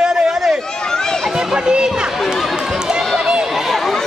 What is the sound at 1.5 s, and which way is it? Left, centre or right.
Speech, right.